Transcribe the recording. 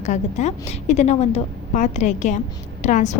ಆಗುತ್ತೆ. ಇದನ್ನು ಒಂದು ಪಾತ್ರೆಗೆ ಟ್ರಾನ್ಸ್ಫರ್.